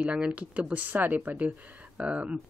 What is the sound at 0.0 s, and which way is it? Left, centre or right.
Speech, centre.